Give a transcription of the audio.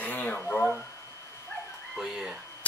Damn, bro. But yeah.